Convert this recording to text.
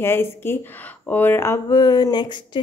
है इसकी। और अब नेक्स्ट।